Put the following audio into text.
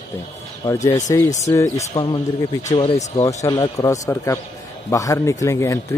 हैं। और जैसे ही इस इस्कॉन मंदिर के पीछे वाले इस गौशाला क्रॉस करके आप बाहर निकलेंगे, एंट्री।